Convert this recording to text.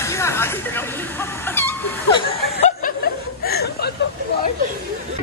What the fuck?